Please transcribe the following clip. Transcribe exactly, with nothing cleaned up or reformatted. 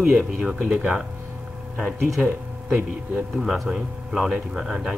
သူ့ရဲ့ဗီဒီယိုကလစ်ကအဲဒီထက်တိတ်ပြီးသူ့မှာဆိုရင်ဘယ်လောက်လဲဒီမှာအန်တိုင်း။